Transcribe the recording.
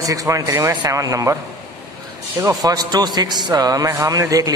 6.3 में 7th number. देखो, first to 6 में हमने देख लिया।